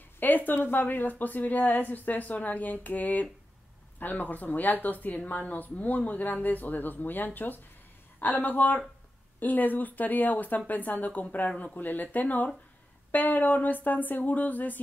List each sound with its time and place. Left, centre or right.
0.5 s speech: left